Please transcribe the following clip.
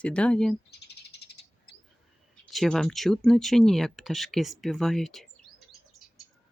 Сідає. Чи вам чутно, чи ні, як пташки співають?